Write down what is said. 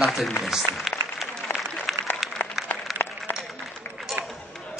La tempesta.